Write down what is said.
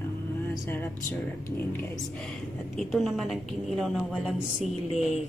Sarap-sarap niyan, guys. At ito naman ang kinilaw na walang sili.